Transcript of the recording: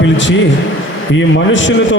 పిలిచి, ఈ మనుష్యునితో.